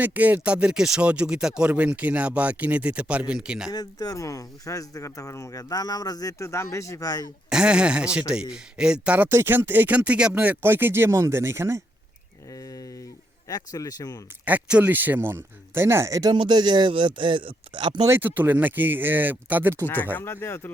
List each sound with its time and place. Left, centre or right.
0.0 s speech: right
3.7 s speech: left
6.4 s speech: left
7.5 s speech: centre
9.3 s speech: right
12.5 s a sound: left
13.5 s speech: left
14.4 s speech: right
16.2 s speech: right
18.1 s speech: right
19.8 s speech: left